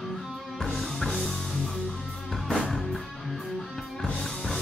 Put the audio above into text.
(no speech)